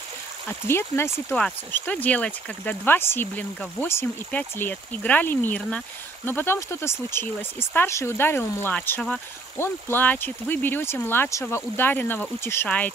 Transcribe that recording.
Ответ на ситуацию. Что делать, когда два сиблинга 8 и 5 лет играли мирно, но потом что-то случилось, и старший ударил младшего, он плачет, вы берете младшего ударенного, утешаете.